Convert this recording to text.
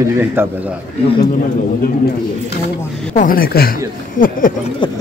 جی تابعدار۔ مہربانی۔